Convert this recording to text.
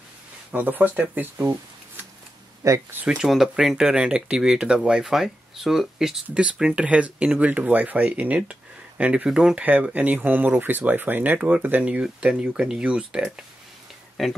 Now the first step is to switch on the printer and activate the Wi-Fi. So this printer has inbuilt Wi-Fi in it, and if you don't have any home or office Wi-Fi network, then you can use that. And to